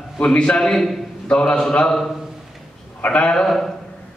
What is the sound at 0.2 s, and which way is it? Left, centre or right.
Speech, left.